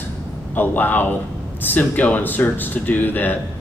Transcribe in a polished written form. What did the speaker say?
Allow Cimco and Certs to do that.